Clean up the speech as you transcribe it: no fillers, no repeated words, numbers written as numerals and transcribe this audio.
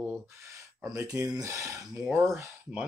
Are making more money.